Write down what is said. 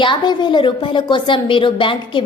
50,000 రూపాయల కోసం మీరు బ్యాంకుకి